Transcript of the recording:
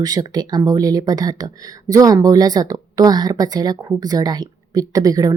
शकते. आंबवलेले पदार्थ. जो आंबवला जातो तो आहार पचायला खूप जड आहे. पित्त बिघडवणारा.